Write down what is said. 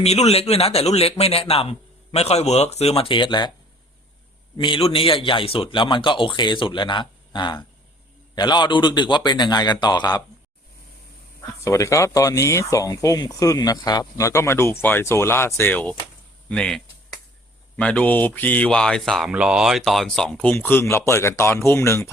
มีรุ่นเล็กด้วยนะ แต่รุ่นเล็กไม่แนะนำไม่ค่อย work ซื้อมา test แล้ว มีรุ่นนี้ใหญ่สุดแล้วมันก็โอเคสุดแล้วนะ เดี๋ยวรอดูดึกๆว่าเป็นยังไงกันต่อครับ สวัสดีครับ ตอนนี้2 ทุ่มครึ่งนะครับ แล้วก็มาดูไฟโซล่าเซลล์นี่ มาดู PY 300ตอน2 ทุ่มครึ่งเราเปิดกันตอนทุ่มหนึ่ง